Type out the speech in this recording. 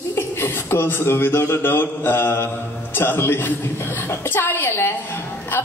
Of course, without a doubt, Charlie. Charlie അല്ലേ?